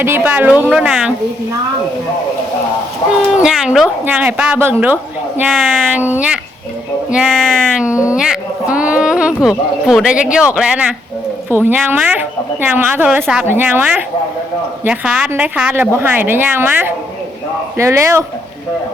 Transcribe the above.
ดีป้าลุงดูนาง ดีพี่น้อง ย่างดูย่างให้ป้าเบิ่งดูย่างยะ ย่างยะ ผู้ได้ยักโยกแล้วนะผู้ย่างมาย่างมาเอาโทรศัพท์ย่างมา อย่าคานได้คานแล้วบ่ให้ได้ย่างมา เร็วๆ